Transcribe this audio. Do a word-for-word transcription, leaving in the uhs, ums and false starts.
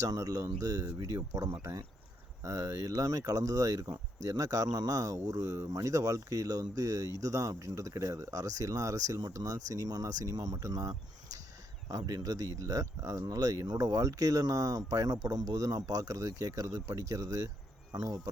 ஜானரில் வந்து வீடியோ போட மாட்டேன். எல்லாமே கலந்து தான் இருக்கும். என்ன காரணம்னா, ஒரு மனித வாழ்க்கையில் வந்து இதுதான் அப்படின்றது கிடையாது. அரசியல்னால் அரசியல் மட்டும்தான், சினிமானா சினிமா மட்டும்தான் அப்படின்றது இல்லை. அதனால் என்னோடய வாழ்க்கையில் நான் பயணப்படும் போது நான் பார்க்குறது, கேட்குறது, படிக்கிறது, அனுபவப்படுறது.